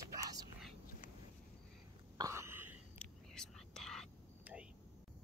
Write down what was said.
Surprise. Here's my dad. Hey.